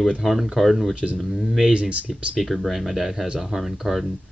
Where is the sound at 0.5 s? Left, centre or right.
Centre.